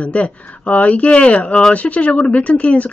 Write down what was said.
이게 실질적으로 밀튼 케인스.